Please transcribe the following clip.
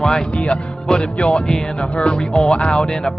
Right here. But if you're in a hurry or out and about.